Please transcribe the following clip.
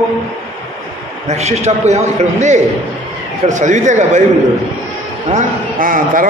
Next step ఏమో ఇక్కడ ఉంది, ఇక్కడ చదివితేగా బైబిల్. తర్వాత.